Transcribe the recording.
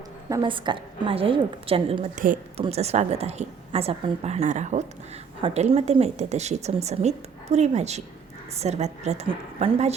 नमस्कार, माझ्या यूट्यूब चॅनलमध्ये तुमचं स्वागत आहे. आज आपण पाहणार आहोत हॉटेलमध्ये मिळते तशी चमचमीत पुरी भाजी. सर्वात प्रथम आपण भाजी.